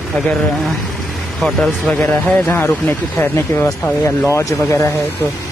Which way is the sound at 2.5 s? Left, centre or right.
Left.